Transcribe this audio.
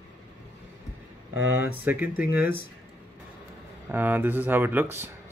Second thing is, this is how it looks.